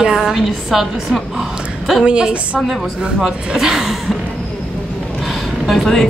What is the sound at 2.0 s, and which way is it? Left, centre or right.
Speech, centre.